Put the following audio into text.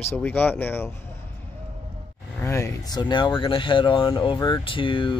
Here's what we got now. Alright, so now we're gonna head on over to